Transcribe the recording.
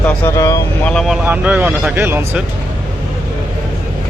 তাছাড়া মালামাল আন্ডারগ্রাউন্ডে থাকে লঞ্চের।